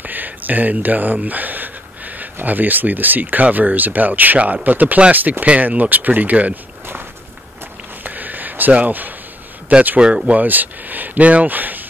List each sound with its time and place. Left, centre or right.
0.0 s a sound: right
2.4 s speech: right
8.0 s a sound: right
8.7 s speech: right
9.9 s speech: centre
10.2 s speech: right